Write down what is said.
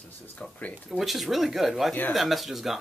It's got created. Which is really good. Well, I think that message has gotten.